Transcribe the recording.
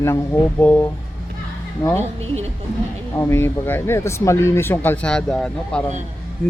Ng hobo, no? Humingi ng pagkain. Oh, may bagay. Hindi, tapos malinis yung kalsada, no? Parang.